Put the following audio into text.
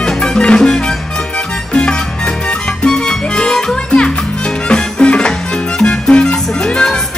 Tenía dueña. Somos los